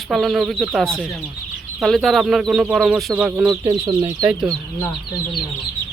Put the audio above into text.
পালনের অভিজ্ঞতা আছে? আছে আমার। তাহলে তার আপনার কোনো পরামর্শ বা কোনো টেনশন নেই, তাই তো? না, টেনশন নেই আমার।